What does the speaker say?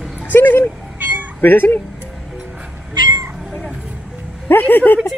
Sini, sini. Bisa sini.